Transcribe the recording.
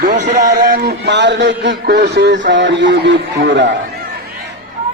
दूसरा रन मारने की कोशिश और ये भी पूरा।